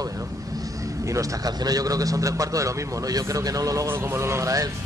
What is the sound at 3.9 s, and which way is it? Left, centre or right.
Speech, right.